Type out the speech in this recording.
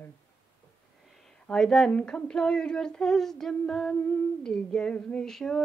I then complied with his demand. He gave me sure.